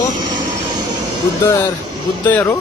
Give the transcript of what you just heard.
Buddha air हो।